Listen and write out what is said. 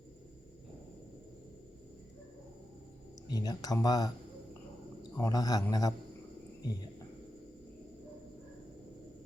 นี่นะคำว่า อรหังนะครับ นี่